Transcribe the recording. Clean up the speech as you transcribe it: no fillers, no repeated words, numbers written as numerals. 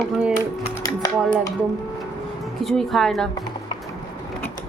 হয়ে ফল একদম কিছুই খায় না।